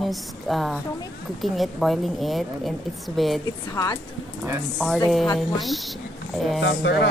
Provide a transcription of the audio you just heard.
Cooking it, boiling it, and it's with It's hot. Orange and